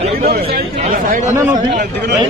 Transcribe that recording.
అన్న నువ్వు.